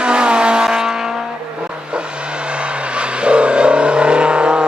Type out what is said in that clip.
(no speech)